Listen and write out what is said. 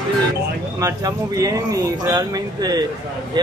Sí, marchamos bien y realmente.